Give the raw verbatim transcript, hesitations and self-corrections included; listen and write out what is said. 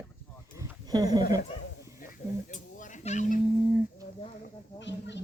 อืม